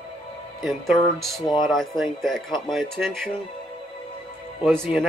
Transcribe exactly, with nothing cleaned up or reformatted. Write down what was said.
And third slot, I think, that caught my attention was the